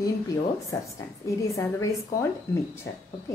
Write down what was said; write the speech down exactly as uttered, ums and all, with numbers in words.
Impure substance. It is otherwise called mixture. Okay.